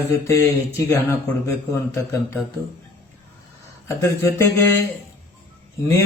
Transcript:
ಜೊತೆ ಹೆಚ್ಚಿಗೆ ಹಣ ಕೊಡಬೇಕು ಅಂತಕ್ಕಂಥದ್ದು. ಅದರ ಜೊತೆಗೆ.